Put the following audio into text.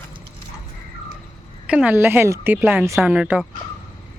ഒക്കെ നല്ല healthy plants ആണ് കേട്ടോ.